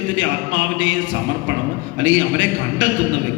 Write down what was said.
ആത്മാവിന്റെയും സമർപ്പണം, അല്ലെങ്കിൽ അവനെ കണ്ടെത്തുന്ന വ്യക്തി.